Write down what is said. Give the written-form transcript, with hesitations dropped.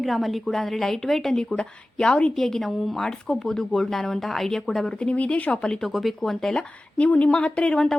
ಗ್ರಾಮಲ್ಲಿ ಕೂಡ, ಅಂದರೆ ಲೈಟ್ ವೇಟಲ್ಲಿ ಕೂಡ ಯಾವ ರೀತಿಯಾಗಿ ನಾವು ಮಾಡಿಸ್ಕೋಬೋದು ಗೋಲ್ಡ್ನ ಅನ್ನುವಂಥ ಐಡಿಯಾ ಕೂಡ ಬರುತ್ತೆ. ನೀವು ಇದೇ ಶಾಪಲ್ಲಿ ತೊಗೋಬೇಕು ಅಂತ ಇಲ್ಲ, ನೀವು ನಿಮ್ಮ ಹತ್ರ ಇರುವಂಥ.